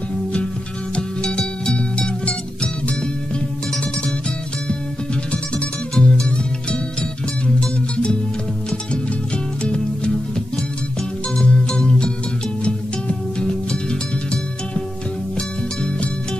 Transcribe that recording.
(no speech)